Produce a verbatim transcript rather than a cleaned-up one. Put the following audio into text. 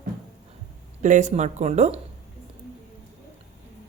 Place ಮಾಡಿಕೊಂಡು.